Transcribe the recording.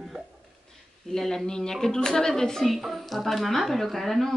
Dile a las niñas que tú sabes decir papá y mamá, pero que ahora no.